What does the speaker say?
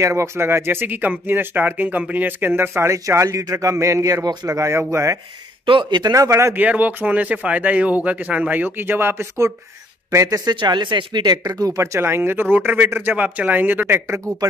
Gear box लगा है। जैसे कि कंपनी ने, star king company ने इसके अंदर 4.5 लीटर का main gear box लगाया हुआ है। तो इतना बड़ा गियर बॉक्स होने से फायदा ये होगा किसान भाइयों कि जब आप इसको 35 से 40 HP tractor के ऊपर चलाएंगे तो रोटावेटर जब आप चलाएंगे तो ट्रैक्टर के ऊपर।